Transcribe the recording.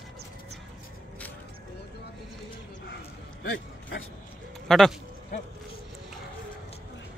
हटो।